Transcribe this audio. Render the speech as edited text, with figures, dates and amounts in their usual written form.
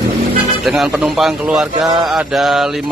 Dengan penumpang keluarga ada